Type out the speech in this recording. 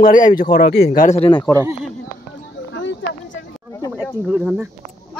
Gari ai bijo khoro ki, gari sari nai khoro. Acting guru na.